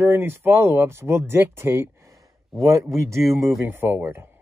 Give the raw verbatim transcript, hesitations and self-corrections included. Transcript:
During these follow-ups will dictate what we do moving forward.